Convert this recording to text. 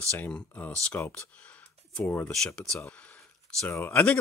Same sculpt for the ship itself. So I think it